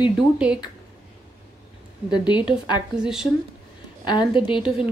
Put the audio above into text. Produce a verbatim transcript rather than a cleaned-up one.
We do take the date of acquisition and the date of